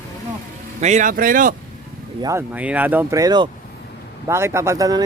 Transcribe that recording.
Mahina ang preno. Ayan, mahina daw ang preno. Bakit papalitan na?